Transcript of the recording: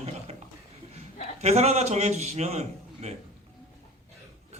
대사를 하나 정해주시면은 네.